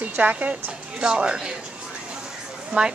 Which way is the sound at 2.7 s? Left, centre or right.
Right.